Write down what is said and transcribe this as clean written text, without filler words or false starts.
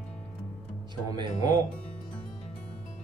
表面を。